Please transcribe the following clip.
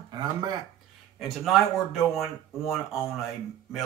And I'm Matt. And tonight we're doing one on a